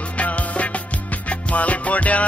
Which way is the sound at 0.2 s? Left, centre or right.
Left.